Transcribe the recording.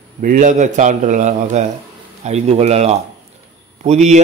வில்லங்க சான்றாக அறிந்து கொள்ளலாம். புதிய.